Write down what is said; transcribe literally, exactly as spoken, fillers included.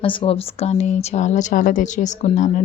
Soaps కానీ చాలా చాలా తెచ్చేసుకున్నాను.